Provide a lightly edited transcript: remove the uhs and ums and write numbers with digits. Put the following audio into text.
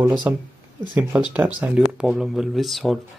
Follow some simple steps and your problem will be solved.